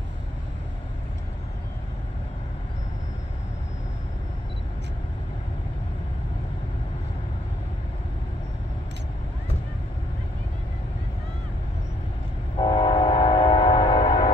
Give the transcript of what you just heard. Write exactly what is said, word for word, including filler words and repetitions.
(no speech)